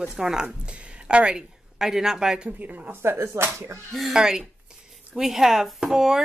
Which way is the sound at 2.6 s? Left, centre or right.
Right.